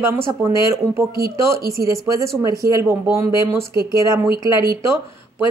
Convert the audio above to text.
Vamos a poner un poquito y si después de sumergir el bombón vemos que queda muy clarito, pues